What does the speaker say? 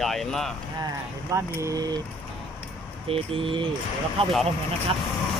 ญ่มาก เห็นว่ามี เจดีย์เดี๋ยวเราเข้าไปชมกันนะครับ